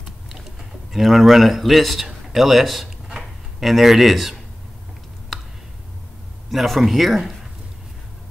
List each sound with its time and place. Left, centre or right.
0.9 s speech: centre
2.0 s a sound: centre
3.5 s speech: centre
6.5 s speech: centre